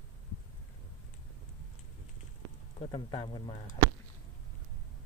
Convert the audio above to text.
ก็ตามๆกันมาครับ